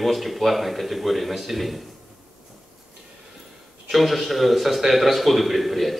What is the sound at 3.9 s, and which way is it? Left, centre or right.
A man's voice, centre.